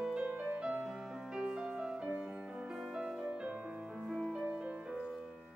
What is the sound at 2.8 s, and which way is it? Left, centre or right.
Music, centre.